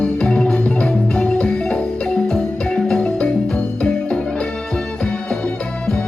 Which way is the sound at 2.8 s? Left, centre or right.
Centre.